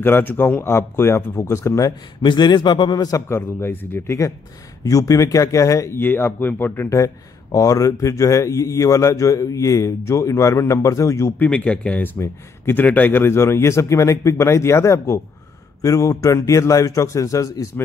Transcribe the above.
करा चुका हूं, आपको यहाँ पे फोकस करना है। मिसलेनियस पापा में मैं सब कर दूंगा इसीलिए, ठीक है। यूपी में क्या क्या है ये आपको इंपॉर्टेंट है। और फिर जो है ये वाला जो ये जो इन्वायरमेंट नंबर्स है वो यूपी में क्या क्या है, इसमें कितने टाइगर रिजर्व हैं, ये सब की मैंने एक पिक बनाई थी, याद है आपको। फिर वो 20th live stock census इसमें।